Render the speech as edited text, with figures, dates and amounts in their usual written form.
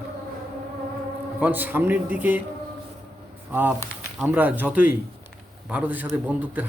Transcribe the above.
এখন সামনের দিকে আমরা যতই ভারতের সাথে বন্ধুত্বের।